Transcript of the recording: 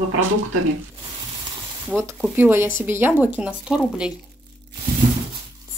За продуктами. Вот купила я себе яблоки на 100 рублей.